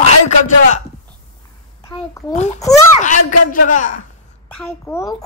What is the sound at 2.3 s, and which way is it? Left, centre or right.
A child's voice, left.